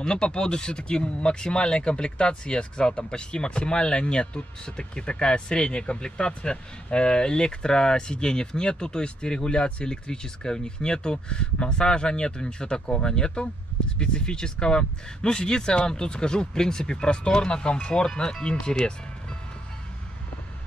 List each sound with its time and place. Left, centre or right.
0.0 s speech: left